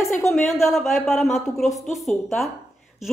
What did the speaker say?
Essa encomenda ela vai para Mato Grosso do Sul, tá?